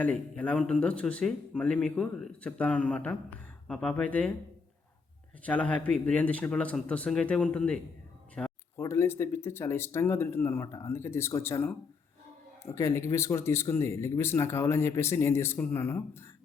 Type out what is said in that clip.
ఎలా ఉంటుందో చూసి మళ్ళీ మీకు చెప్తాను అనమాట. మా పాప అయితే చాలా హ్యాపీ, బిర్యానీ తెచ్చినప్పుడల్లా సంతోషంగా అయితే ఉంటుంది. హోటల్ నుంచి తెప్పిస్తే చాలా ఇష్టంగా తింటుంది అనమాట. అందుకే తీసుకొచ్చాను. Okay, leg piece కూడా తీసుకుంది. లెగ్ పీస్ నాకు కావాలని చెప్పేసి నేను తీసుకుంటున్నాను.